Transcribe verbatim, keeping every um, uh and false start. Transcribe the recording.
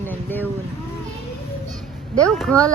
ને દેવું દેવું ઘ.